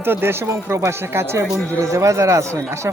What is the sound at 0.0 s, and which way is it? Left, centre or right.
Speech, right.